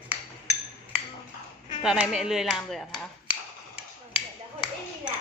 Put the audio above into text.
Dạo này mẹ lười làm rồi à Thảo? Mẹ đã hơi ít đi làm.